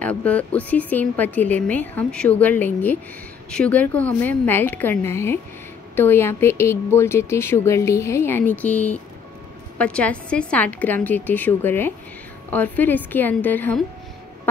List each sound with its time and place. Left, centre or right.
0.0 s speech: centre